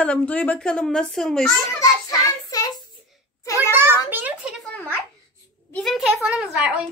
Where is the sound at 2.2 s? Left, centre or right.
Left.